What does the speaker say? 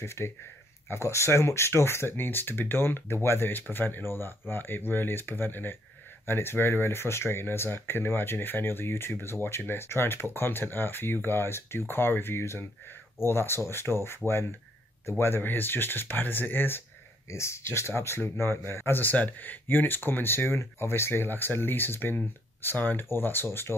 I've got so much stuff that needs to be done. The weather is preventing all that. Like, it really is preventing it. And it's really, really frustrating, as I can imagine if any other YouTubers are watching this, trying to put content out for you guys, do car reviews and all that sort of stuff when the weather is just as bad as it is. It's just an absolute nightmare. As I said, units coming soon. Obviously, like I said, lease has been signed, all that sort of stuff.